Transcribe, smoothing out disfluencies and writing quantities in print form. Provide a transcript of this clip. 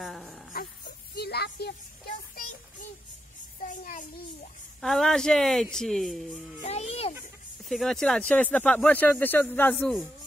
A tilápia que eu sempre sonharia. Olha lá, gente. Aí. Fica uma tilápia. Deixa eu ver se dá pra... Deixa eu dar azul.